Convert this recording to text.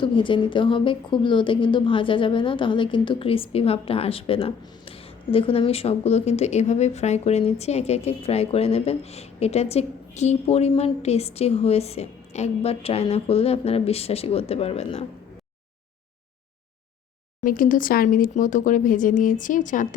ভেজে নিতে হবে, খুব লোতে কিন্তু ভাজা যাবে না, তাহলে কিন্তু ক্রিস্পি ভাবটা আসবে না। দেখুন আমি সবগুলো কিন্তু এভাবে ফ্রাই করে নিচ্ছি, একে একে ফ্রাই করে নেবেন। এটা যে কী পরিমাণ টেস্টি হয়েছে একবার ট্রাই না করলে আপনারা বিশ্বাসই করতে পারবেন না। আমি কিন্তু 4 মিনিট মতো করে ভেজে নিয়েছি। 4